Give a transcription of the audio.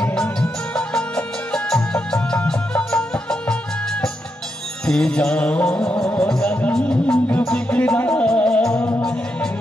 जाओ रंग बिखरा।